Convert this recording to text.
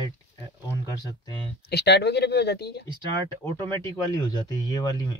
On कर सकते हैं। स्टार्ट वगैरह भी हो जाती है क्या? स्टार्ट ऑटोमेटिक वाली हो जाती है, ये वाली।